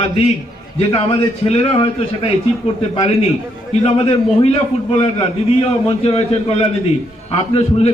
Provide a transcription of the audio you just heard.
দিক যেটা আমাদের ছেলেরা হয়তো সেটা অ্যাচিভ করতে পারেনি, কিন্তু আমাদের মহিলা ফুটবলাররা, দিদিও মঞ্চে রয়েছেন কল্যাণীদি, আপনি শুনলে।